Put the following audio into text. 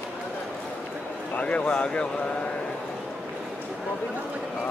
आगे हुआ, आगे हुआ।